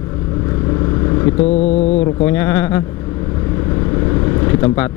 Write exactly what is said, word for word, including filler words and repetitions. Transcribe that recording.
Itu rukonya di tempat.